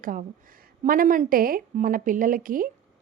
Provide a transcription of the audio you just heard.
కావు. మనమంటే మన పిల్లలకి.